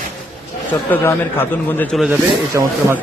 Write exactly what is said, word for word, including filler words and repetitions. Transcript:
চট্টগ্রামের খাতুনগঞ্জে চলে যাবে এই চমৎকার মাছ।